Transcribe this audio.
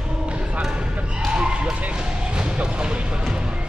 翻嚟跟住佢住個車，就抽你出去㗎嘛。